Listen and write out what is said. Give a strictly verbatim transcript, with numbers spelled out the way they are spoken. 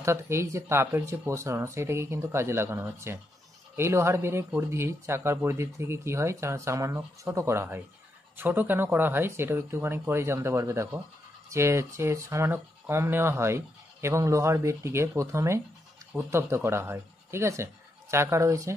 অর্থাৎ এই যে তাপের যে প্রসারণ সেটাকে কিন্তু কাজে লাগানো হচ্ছে। এই লোহার বেড়ের পরিধি চাকার পরিধির থেকে কি হয়, সামান্য ছোট করা হয়। ছোট কেন করা হয় সেটাও একটুখানি পরেই জানতে পারবে। দেখো যে যে সামান্য কম নেওয়া হয় এবং লোহার বেডটিকে প্রথমে উত্তপ্ত করা হয়, ঠিক আছে। চাকা রয়েছে।